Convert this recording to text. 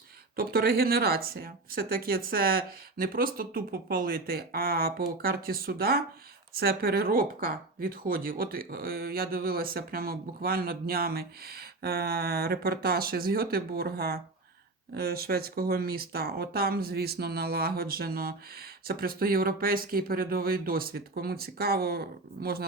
Тобто регенерація. Все-таки це не просто тупо палити, а по карті суда це переробка відходів. От я дивилася прямо буквально днями репортаж із Гьотеборга, шведського міста. Отам, звісно, налагоджено. Це просто європейський передовий досвід. Кому цікаво, можна.